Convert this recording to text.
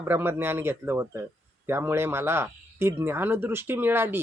ब्रह्मज्ञान घेतलं होतं, त्यामुळे मला ती ज्ञानदृष्टी मिळाली.